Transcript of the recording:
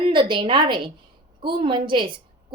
देणारे, कु म्हणजेच.